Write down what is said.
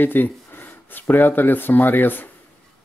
Спрятали саморез.